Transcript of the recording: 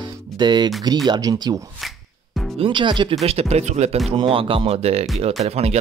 de gri argintiu. În ceea ce privește prețurile pentru noua gamă de telefoane.